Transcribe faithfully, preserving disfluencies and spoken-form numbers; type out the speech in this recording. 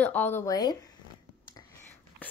All the way.